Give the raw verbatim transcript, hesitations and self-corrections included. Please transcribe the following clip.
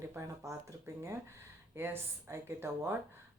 கண்டிப்பாக என்னை பார்த்துருப்பீங்க. Yes, I get award.